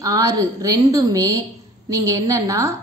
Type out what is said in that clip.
6 ரெண்டுமே நீங்கள் என்னன்னா